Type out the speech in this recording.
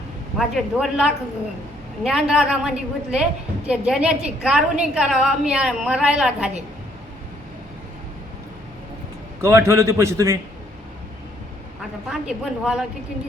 माझे 2 लाख ज्ञानराधामध्ये गुंतले, ते देण्याची कारुणी करावा, मी मरायला झाले. केव्हा ठेवले होते पैसे तुम्ही? आता पाहते बंद व्हायला किती.